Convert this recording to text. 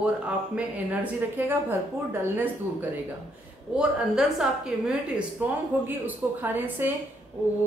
और आप में एनर्जी रखेगा, भरपूर डलनेस दूर करेगा और अंदर से आपकी इम्यूनिटी स्ट्रांग होगी उसको खाने से।